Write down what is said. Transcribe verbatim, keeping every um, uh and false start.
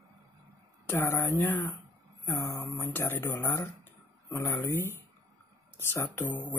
Caranya eh, mencari dolar melalui satu.